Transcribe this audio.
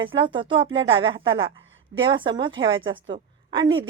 लावतो तो आपल्या डाव्या हाताला देवासमोर ठेवायचा असतो आणि.